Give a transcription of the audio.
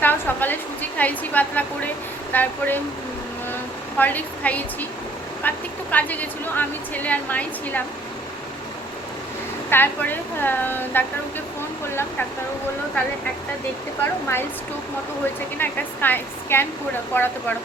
তাও সকালে সুজি খাইয়েছি পাতলা করে, তারপরে হরলিক্স খাইয়েছি। কার্তিক তো কাজে গেছিলো, আমি ছেলে আর মাই ছিলাম। তারপরে ডাক্তারবাবুকে ফোন করলাম, ডাক্তারবাবু বললো তাহলে একটা দেখতে পারো মাইল্ড স্ট্রোক মতো হয়েছে কিনা, একটা স্ক্যান করাতে পারো।